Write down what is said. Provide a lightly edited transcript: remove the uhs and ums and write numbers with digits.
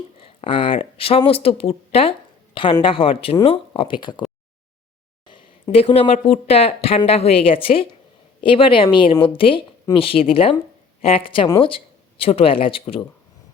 আর সমস্ত পুরটা ঠান্ডা হওয়ার জন্য অপেক্ষা করব। দেখুন, আমার পুরটা ঠান্ডা হয়ে গেছে। এবারে আমি এর মধ্যে মিশিয়ে দিলাম 1 চামচ ছোটো এলাচ গুঁড়ো।